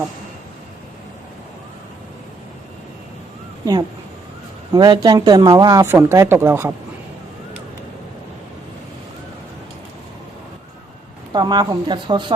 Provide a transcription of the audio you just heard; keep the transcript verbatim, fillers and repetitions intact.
นี่ครับ มันก็จะแจ้งเตือนมาว่าฝนใกล้ตกแล้วครับ ต่อมาผมจะทดสอบ